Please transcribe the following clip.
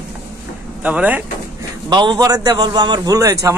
তারপরে বাবু পরের দিয়ে বলবো আমার ভুল হয়েছে।